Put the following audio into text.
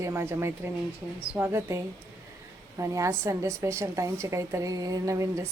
माझ्या मैत्रिणींचे स्वागत आहे. आणि आज संडे स्पेशल ताईंचे काहीतरी नवीन.